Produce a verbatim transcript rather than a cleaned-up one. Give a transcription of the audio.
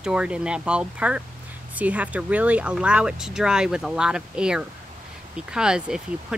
Stored in that bulb part. So you have to really allow it to dry with a lot of air, because if you put